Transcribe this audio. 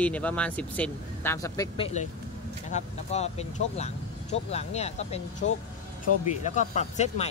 เนี่ยประมาณ 10 เซนตามสเปคเป๊ะเลย นะครับแล้วก็เป็นโช้คหลังโช้คหลังเนี่ยก็เป็นโช้คโชบิแล้วก็ปรับเซตใหม่